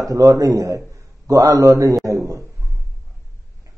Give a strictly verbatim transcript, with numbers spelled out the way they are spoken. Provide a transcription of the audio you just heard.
Loo dhan yahay, go-aan loo dhan yahay.